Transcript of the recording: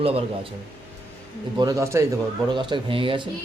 আবার গাছ হবে। এই বড় গাছটা, এই দেখো বড় গাছটা ভেঙে গেছে।